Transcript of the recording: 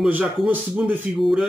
Mas já com a segunda figura.